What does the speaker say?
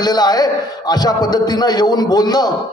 आहे. अशा पद्धतीनं येऊन बोलणं.